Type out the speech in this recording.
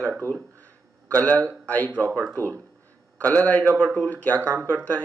Tool colour eye dropper tool. Colour eye dropper tool क्या काम करता है?